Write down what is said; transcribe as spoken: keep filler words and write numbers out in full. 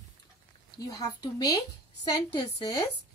You have to make sentences.